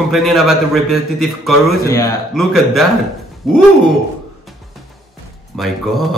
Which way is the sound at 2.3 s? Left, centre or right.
Centre.